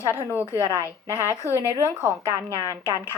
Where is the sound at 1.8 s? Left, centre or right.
Left.